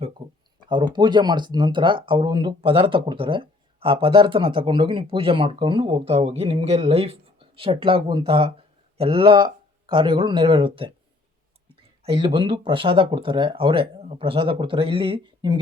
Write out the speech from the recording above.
ಬೇಕು. ಅವರು ಪೂಜೆ ಮಾಡಿಸಿದ ನಂತರ ಅವರು ಒಂದು ಪದಾರ್ಥ ಕೊಡ್ತಾರೆ. ಆ ಪದಾರ್ಥನ ತಗೊಂಡೋಗಿ ನೀವು ಪೂಜೆ ಮಾಡ್ಕೊಂಡು ಹೋಗ್ತಾ ಹೋಗಿ, ನಿಮಗೆ ಲೈಫ್ ಸೆಟ್ಲಾಗುವಂತಹ ಎಲ್ಲ ಕಾರ್ಯಗಳು ನೆರವೇರುತ್ತೆ. ಇಲ್ಲಿ ಬಂದು ಪ್ರಸಾದ ಕೊಡ್ತಾರೆ, ಅವರೇ ಪ್ರಸಾದ ಕೊಡ್ತಾರೆ ಇಲ್ಲಿ ನಿಮಗೆ.